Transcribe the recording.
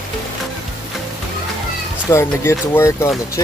Starting to get to work on the chicken.